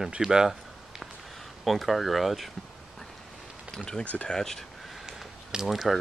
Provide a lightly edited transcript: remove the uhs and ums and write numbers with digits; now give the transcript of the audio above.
Two bath, one car garage, which I think is attached, and the one car.